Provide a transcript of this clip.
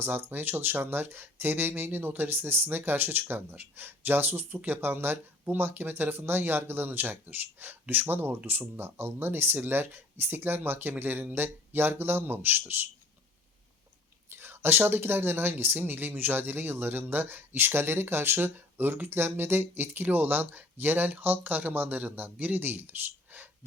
Azaltmaya çalışanlar, TBMM'nin otoritesine karşı çıkanlar, casusluk yapanlar bu mahkeme tarafından yargılanacaktır. Düşman ordusunda alınan esirler İstiklal Mahkemelerinde yargılanmamıştır. Aşağıdakilerden hangisi milli mücadele yıllarında işgallere karşı örgütlenmede etkili olan yerel halk kahramanlarından biri değildir?